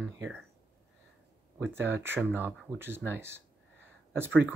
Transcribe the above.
Here with the trim knob, which is nice. That's pretty cool.